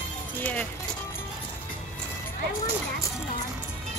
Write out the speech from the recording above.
Yeah. I want that one.